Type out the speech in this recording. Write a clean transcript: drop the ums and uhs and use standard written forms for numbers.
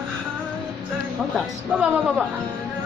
Taas. Baba, baba, baba.